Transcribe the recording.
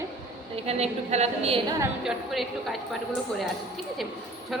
তো এখানে একটু খেলাতে নিয়ে এলো, আর আমি চট করে একটু কাজ পাটগুলো করে আসি, ঠিক আছে? চলো।